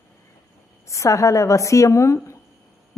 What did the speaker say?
சகல வசியமும்.